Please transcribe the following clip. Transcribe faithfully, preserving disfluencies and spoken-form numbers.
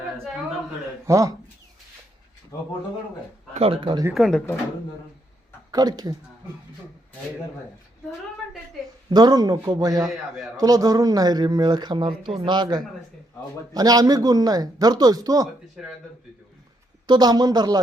हा. हो, फोटो काढू काय? काढ काढ, हिकंड काढ. धरून धरून. काढ की. काय कर भैया. धरून म्हणते ते. धरून नको भैया, तुला धरून नाही रे मेळ खाणार, तो नाग आहे आणि आम्ही गुण नाही. धरतोयस तू? तो धामण धरला.